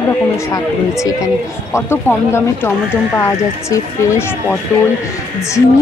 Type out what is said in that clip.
রকমের শাক রয়েছে এখানে। কত কম দামে টমেটো পাওয়া যাচ্ছে, ফ্রেশ পটল, ঝিঙে।